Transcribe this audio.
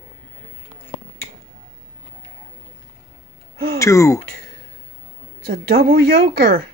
Two. It's a double yoker.